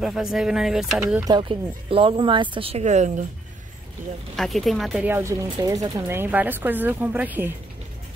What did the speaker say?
Pra fazer no aniversário do Theo, que logo mais tá chegando. Aqui tem material de limpeza também, várias coisas eu compro aqui.